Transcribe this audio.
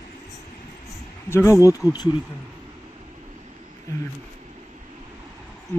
जगह बहुत खूबसूरत है।